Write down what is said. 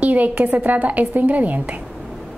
¿Y de qué se trata este ingrediente?